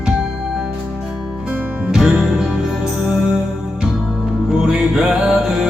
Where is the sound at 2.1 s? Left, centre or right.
Centre.